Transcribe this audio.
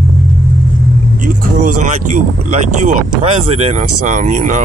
You cruising like you a president or something, you know.